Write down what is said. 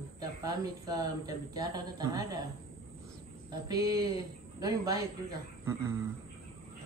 Minta pamit ka, minta bicara ka, tarada. Tapi dong baik juga.